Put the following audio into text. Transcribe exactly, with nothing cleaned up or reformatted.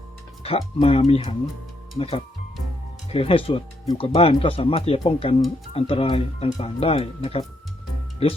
คะมามิหังนะครับ คือให้สวดอยู่กับบ้านก็สามารถที่จะป้องกันอันตรายต่างๆได้นะครับ หรือ